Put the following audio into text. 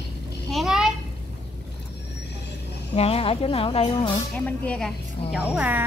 Hẹn ơi. Nhà ở chỗ nào ở đây luôn hả? Em bên kia kìa, chỗ.